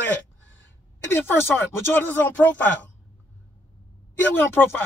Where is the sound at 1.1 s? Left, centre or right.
Left.